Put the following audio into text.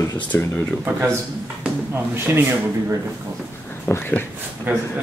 Just two individual pieces? Because machining it would be very difficult. Okay. Because